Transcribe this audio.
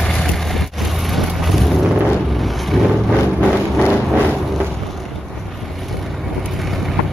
(no speech)